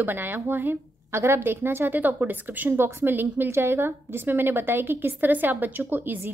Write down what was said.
बनाया हुआ है। अगर आप देखना चाहते हैं तो आपको डिस्क्रिप्शन बॉक्स में लिंक मिल जाएगा, जिसमें मैंने बताया कि किस तरह से आप बच्चों को इजीली।